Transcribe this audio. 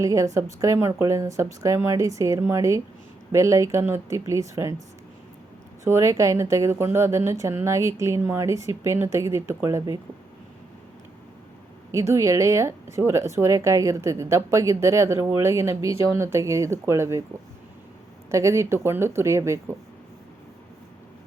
ಯಾರು ಸಬ್ಸ್ಕ್ರೈಬ್ ಮಾಡ್ಕೊಳ್ಳಿ, ಸಬ್ಸ್ಕ್ರೈಬ್ ಮಾಡಿ, ಶೇರ್ ಮಾಡಿ, ಬೆಲ್ ಐಕನ್ ಒತ್ತಿ ಪ್ಲೀಸ್ ಫ್ರೆಂಡ್ಸ್. ಸೋರೆಕಾಯಿಯನ್ನು ತೆಗೆದುಕೊಂಡು ಅದನ್ನು ಚೆನ್ನಾಗಿ ಕ್ಲೀನ್ ಮಾಡಿ ಸಿಪ್ಪೆಯನ್ನು ತೆಗೆದಿಟ್ಟುಕೊಳ್ಳಬೇಕು. ಇದು ಎಳೆಯ ಸೋರೆಕಾಯಿ ಇರ್ತದೆ. ದಪ್ಪಗಿದ್ದರೆ ಅದರ ಒಳಗಿನ ಬೀಜವನ್ನು ತೆಗೆದುಕೊಳ್ಳಬೇಕು, ತೆಗೆದಿಟ್ಟುಕೊಂಡು ತುರಿಯಬೇಕು.